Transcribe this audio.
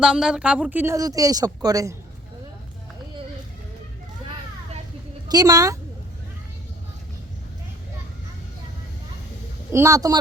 দামদার কাপড় কিনা যদি এইসব করে। কি মা? না তোমার।